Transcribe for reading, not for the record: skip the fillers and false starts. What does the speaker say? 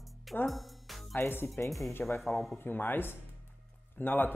A S Pen, que a gente já vai falar um pouquinho mais. Na lateral.